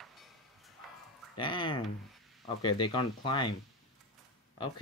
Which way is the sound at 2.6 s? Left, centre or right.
Centre.